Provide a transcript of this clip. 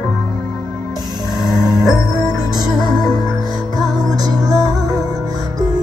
而你却靠近了。